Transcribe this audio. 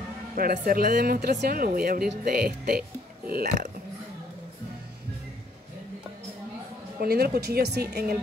Para hacer la demostración lo voy a abrir de este lado. Poniendo el cuchillo así en el